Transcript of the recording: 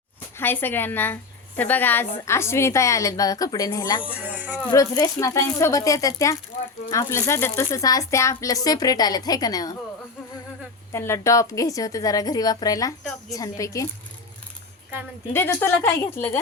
हाय सगळ्यांना. तर बघा, आज अश्विनी ताई आलेत बघा कपडे न्यायला. रोज रेश्मा ताईंसोबत येतात त्या, आपलं जातात, तसंच आज त्या आपलं सेपरेट आलेत, हाय का नाही हो? त्यांना टॉप घ्यायचे होते जरा घरी वापरायला छानपैकी. काय म्हणते? दे, तुला काय घेतलं ग?